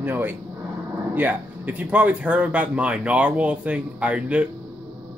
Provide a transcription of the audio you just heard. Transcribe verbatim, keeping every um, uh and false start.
No, wait. Yeah, if you probably heard about my narwhal thing, I li-